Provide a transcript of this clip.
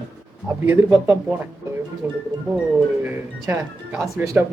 அப்படி எதிர்பார்த்து தான் போனேன். எப்படி சொல்கிறது, ரொம்ப ஒரு ச்சே காசு வேஸ்ட்டாக.